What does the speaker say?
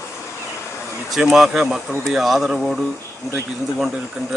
நிச்சயமாக மக்களுடைய ஆதரவோடு இன்றைக்கு இருந்து கொண்டிருக்கின்ற.